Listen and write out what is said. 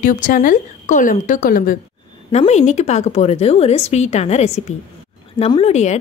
YouTube channel Kolam to Kozhambu. நம்ம இன்றைக்கி பார்க்க போகிறது ஒரு ஸ்வீட்டான ரெசிபி. நம்மளுடைய